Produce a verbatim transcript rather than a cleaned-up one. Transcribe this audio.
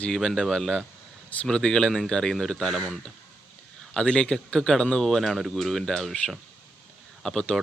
ജീവന്റെ പല സ്മൃതികളെ നിങ്ങൾക്കറിയുന്നൊരു തലമുണ്ട്. അതിലേക്കൊക്കെ കടന്നു പോകാനാണ് ഒരു ഗുരുവിന്റെ ആവശ്യം. അപ്പോൾ.